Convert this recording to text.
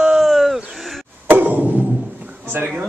Is that a good one?